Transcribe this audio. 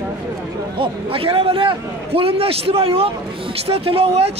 Xo'p, akalar, mana qo'limda hech nima yo'q. Ikkita tilovach.